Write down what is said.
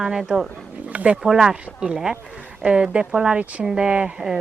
Depolar ile depolar içinde.